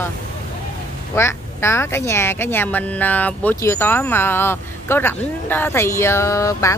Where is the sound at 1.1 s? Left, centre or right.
Centre.